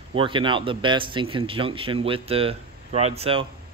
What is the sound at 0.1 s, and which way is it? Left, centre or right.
Speech, centre.